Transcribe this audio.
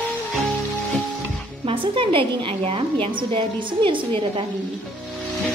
Masukkan daging ayam yang sudah disuwir-suwir tadi.